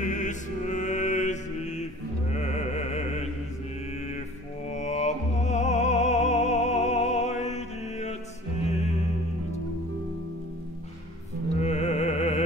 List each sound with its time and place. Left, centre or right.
0.0 s mantra: left
4.6 s music: centre
11.6 s music: centre